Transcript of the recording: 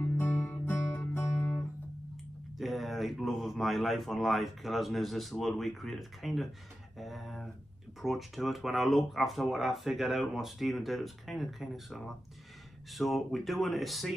Love of My Life on Livekillers and Is This the World We Created kind of approach to it. When I look after what I figured out and what Stephen did, it was kind of similar. So we're doing a C